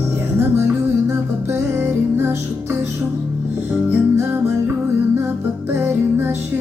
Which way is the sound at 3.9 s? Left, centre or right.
Right.